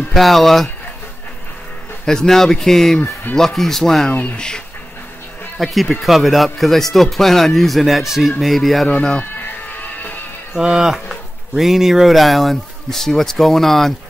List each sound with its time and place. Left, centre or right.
0.1 s a man's voice: centre
2.0 s speech: centre
5.6 s a man's voice: centre
9.7 s music: left
10.5 s speech: centre